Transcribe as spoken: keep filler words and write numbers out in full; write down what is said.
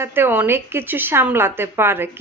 অনেক কিছু সামলাতে পারে।